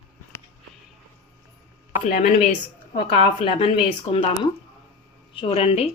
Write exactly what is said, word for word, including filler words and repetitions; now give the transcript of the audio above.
Half lemon వేసు ఒక half lemon వేసుకుందాము. చూడండి.